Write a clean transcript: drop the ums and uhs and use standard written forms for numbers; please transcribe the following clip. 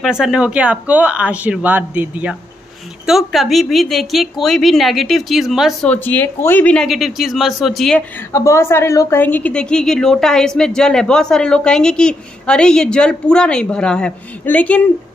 प्रसन्न होकर आपको आशीर्वाद दे दिया। तो कभी भी देखिए कोई भी नेगेटिव चीज़ मत सोचिए, कोई भी नेगेटिव चीज़ मत सोचिए। अब बहुत सारे लोग कहेंगे कि देखिए ये लोटा है, इसमें जल है, बहुत सारे लोग कहेंगे कि अरे ये जल पूरा नहीं भरा है, लेकिन।